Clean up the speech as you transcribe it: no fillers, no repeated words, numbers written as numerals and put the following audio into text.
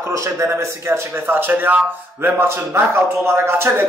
Kroşe denemesi gerçekleşti Açelya ve maçın knockout olarak Açelya.